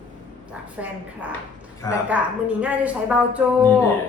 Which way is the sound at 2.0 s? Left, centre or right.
Centre.